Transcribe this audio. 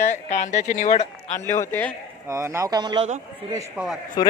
कांद्याची निवड आणले होते. नाव काय म्हणलं होतं? सुरेश पवार. सुरेश.